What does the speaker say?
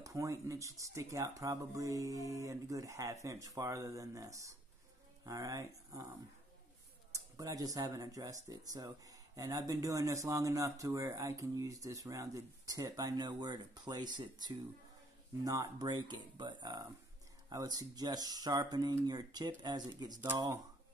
Point, and it should stick out probably a good half inch farther than this. Alright, but I just haven't addressed it. So, and I've been doing this long enough to where I can use this rounded tip. I know where to place it to not break it, but I would suggest sharpening your tip as it gets dull.